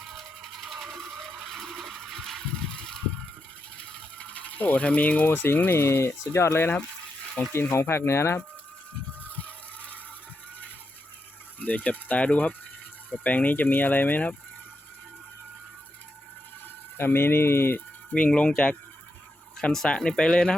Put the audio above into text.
โอ้ถ้ามีงูสิงนี่สุดยอดเลยนะครับ ของกินของภาคเหนือนะครับ เดี๋ยวจับตาดูครับว่าแปลงนี้จะมีอะไรไหมนะครับ ถ้ามีนี่วิ่งลงจาก คันสระนี่ไปเลยนะครับ